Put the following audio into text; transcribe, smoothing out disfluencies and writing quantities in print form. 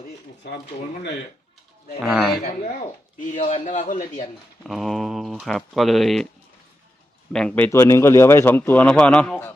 สามตัวมันเลย ได้ แล้ว ปีเดียวกันแต่ว่าคนละเดือน อ๋อครับ ก็เลย แบ่งไปตัวหนึ่งก็เหลือไว้สองตัวเนาะพ่อเนาะ ครับ